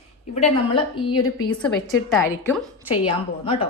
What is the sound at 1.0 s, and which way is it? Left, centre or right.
A woman's voice, centre.